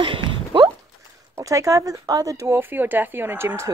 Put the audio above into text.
Whoop. I'll take either Dwarfie or Daffy on a gym tour.